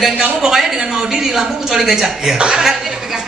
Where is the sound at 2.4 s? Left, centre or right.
Right.